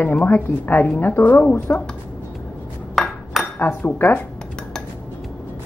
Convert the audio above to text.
Tenemos aquí harina todo uso, azúcar.